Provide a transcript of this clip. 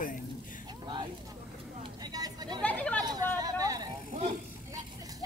Hey guys,